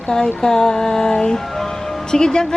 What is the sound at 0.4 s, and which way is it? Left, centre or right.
Speech, left.